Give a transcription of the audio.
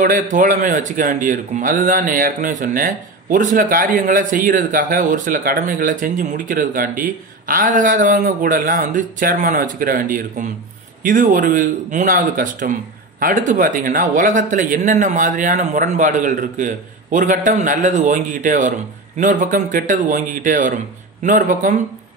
தோழமை வச்சுக்க வேண்டியிருக்கும். அதுதான் நான் ஏற்கனவே சொன்னேன். ஒரு சில காரியங்களை செய்யறதுக்காக, ஒரு சில கடமைகளை செஞ்சு முடிக்கிறதுக்காண்டி ஆகாதவங்க கூட எல்லாம் வந்து சேர்மானம் வச்சுக்கிற வேண்டியிருக்கும். இது ஒரு மூணாவது கஷ்டம். அடுத்து பார்த்தீங்கன்னா உலகத்துல என்னென்ன மாதிரியான முரண்பாடுகள் இருக்கு. ஒரு கட்டம் நல்லது ஓங்கிக்கிட்டே வரும், இன்னொரு பக்கம் கெட்டது ஓங்கிக்கிட்டே வரும், இன்னொரு பக்கம்